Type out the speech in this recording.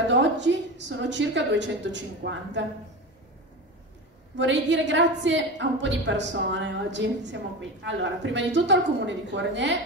Ad oggi sono circa 250. Vorrei dire grazie a un po' di persone oggi, siamo qui. Allora, prima di tutto al Comune di Cuorgnè,